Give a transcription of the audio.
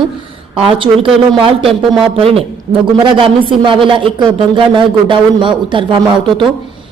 આ ચોરી કરેલો માલ ટેમ્પોમાં ભરીને બગુમરા ગામની સીમમાં આવેલા એક ભંગારના ગોડાઉનમાં ઉતારવામાં આવતો હતો.